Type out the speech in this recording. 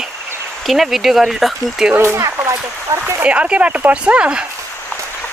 किन भिडियो गरिराख्नु त्यो? ए अर्कै बाटो पर्छ।